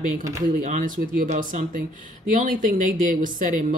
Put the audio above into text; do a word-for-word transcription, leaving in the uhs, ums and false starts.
Being completely honest with you about something. The only thing they did was set in